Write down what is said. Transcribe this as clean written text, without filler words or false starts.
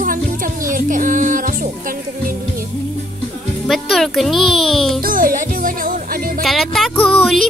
Hantu macam ni rasukkan ke punya dunia. Betul ke ni? Betul, ada banyak orang, ada banyak. Kalau tak aku leave.